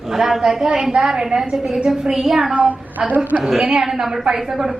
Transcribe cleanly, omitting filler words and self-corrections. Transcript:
അത് ആൾക്കാർക്ക് എന്താ അറിയേണ്ടതെന്ന് വെച്ചാൽ തികച്ചും ഫ്രീ ആണോ അതോ എങ്ങനെയാണ് നമ്മൾ പൈസ കൊടു